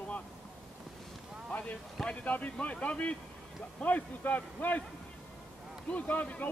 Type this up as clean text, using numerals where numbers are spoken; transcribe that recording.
Roman. Haide, haide, David, mai, David! Mai sus, David, mai sus! Sus, David, la.